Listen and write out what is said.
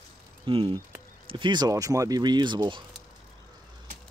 The fuselage might be reusable.